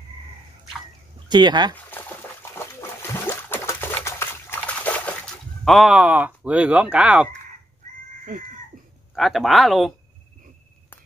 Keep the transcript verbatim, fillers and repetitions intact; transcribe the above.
Chia hả? Ồ, ghê gớm cá không? Cá chà bá luôn.